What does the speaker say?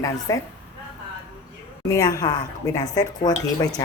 อันเสร็จ เนี่ยค่ะ เป็นอันเสร็จ คั่วที่ใบชา